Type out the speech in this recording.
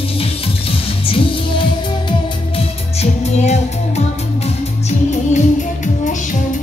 今夜今夜雾茫茫，今夜歌声。